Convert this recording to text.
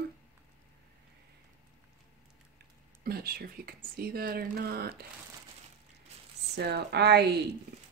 I'm not sure if you can see that or not. So I